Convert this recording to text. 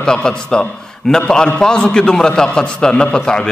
طاقت سته، نه په الفاظو کې دومره طاقت سته، نه په تعبیر.